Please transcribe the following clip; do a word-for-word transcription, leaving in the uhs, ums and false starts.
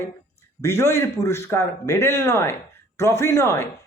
বিজয়ীর পুরস্কার মেডেল নয়, ট্রফি নয়।